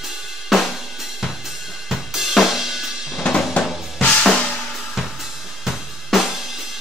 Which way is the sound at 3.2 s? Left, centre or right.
Left.